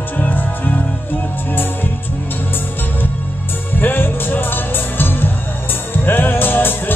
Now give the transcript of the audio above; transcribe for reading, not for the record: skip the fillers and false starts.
Just too good to be true. Can't I? And I